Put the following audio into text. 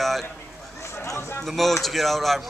The mode to get out our